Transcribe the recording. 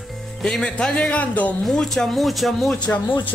Y me está llegando mucha, mucha, mucha, mucha.